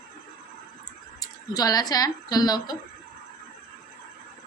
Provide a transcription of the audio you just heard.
জল আছে? আর জল দাও তো।